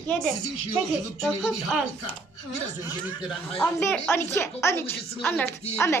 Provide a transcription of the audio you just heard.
7, Sizin şu yolculuk tüneli 8, 9, bir 10. harika. Biraz önce Nick'le ben 11, 12, 13, 14, 15.